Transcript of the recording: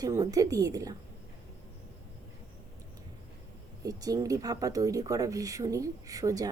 মধ্যে দিয়ে দিলাম। এই চিংড়ি ভাপা তৈরি করা ভীষণই সোজা।